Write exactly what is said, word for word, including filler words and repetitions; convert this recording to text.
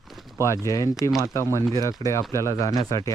पा जयंती माता मंदिराकडे आपल्याला जाण्यासाठी.